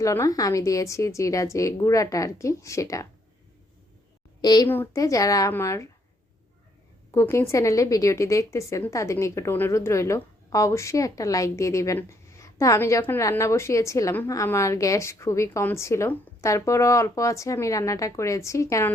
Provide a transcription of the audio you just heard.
না, আমি দিয়েছি জিরা যে গুঁড়াটা আর কি সেটা। এই মুহূর্তে যারা আমার কুকিং চ্যানেলে ভিডিওটি দেখতেছেন তাদের নিকট অনুরোধ রইল, অবশ্যই একটা লাইক দিয়ে দিবেন। তা আমি যখন রান্না বসিয়েছিলাম আমার গ্যাস খুবই কম ছিল, তারপরও অল্প আছে আমি রান্নাটা করেছি, কেননা।